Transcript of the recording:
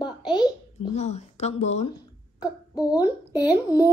7. Đúng rồi, cộng 4. Cộng 4 đến 10.